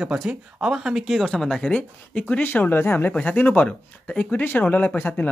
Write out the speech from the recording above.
पछि अब हामी के गर्छौँ भन्दाखेरि इक्विटी सेयर होल्डरलाई चाहिँ हामीले पैसा दिनु पर्यो। त इक्विटी सेयर होल्डरलाई पैसा दिन।